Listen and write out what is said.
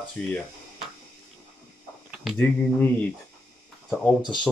To you. Do you need to alter